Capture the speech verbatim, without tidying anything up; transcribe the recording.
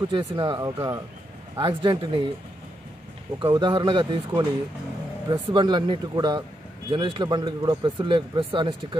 చేసిన ఒక యాక్సిడెంట్ని ఒక ఉదాహరణగా తీసుకొని ప్రెస్ బండ్లన్నిటి కూడా, జర్నలిస్టుల బండ్లకి కూడా ప్రెస్ లేక ప్రెస్ అనే స్టిక్కర్.